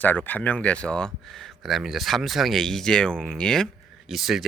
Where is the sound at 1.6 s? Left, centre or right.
Centre.